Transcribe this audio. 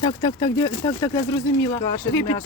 Так, я зрозуміла. Каші з м'ясом.